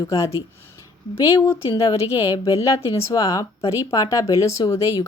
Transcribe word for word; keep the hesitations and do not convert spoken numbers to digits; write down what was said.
ಯುಗಾದಿ. ಬೇವು ತಿಂದವರಿಗೆ ಬೆಲ್ಲ ತಿನ್ನಿಸುವ ಪರಿಪಾಠ ಬೆಳೆಸುವುದೇ.